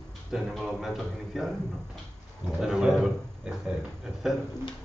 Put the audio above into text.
¿Tenemos los metros iniciales? No. No, es cero. Es cero. Es cero.